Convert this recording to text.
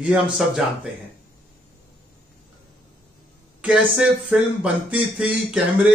ये हम सब जानते हैं। कैसे फिल्म बनती थी, कैमरे।